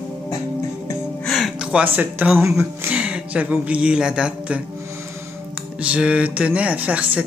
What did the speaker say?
3 septembre, j'avais oublié la date. Je tenais à faire cette